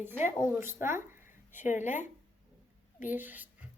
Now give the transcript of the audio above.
Olursa şöyle bir.